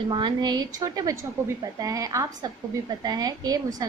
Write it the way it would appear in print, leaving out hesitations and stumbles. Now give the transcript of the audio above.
हैं, ये छोटे बच्चों को भी पता है, आप सबको भी पता है कि।